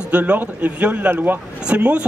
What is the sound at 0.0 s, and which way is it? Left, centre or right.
Speech, centre.